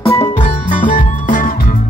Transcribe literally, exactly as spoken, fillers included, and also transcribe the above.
(no speech)